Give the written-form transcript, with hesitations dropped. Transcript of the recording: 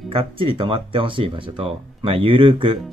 かっちり止まってほしい場所と、まあ、ゆるく。